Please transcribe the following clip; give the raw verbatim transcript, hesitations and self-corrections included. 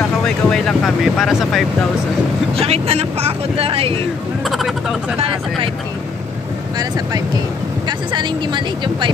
Kakaway-kaway lang kami para sa five thousand. Sakit na ng paa ko, day. Para sa five thousand ate. Para sa five K. Para sa five K. Kaso sana hindi malate yung five.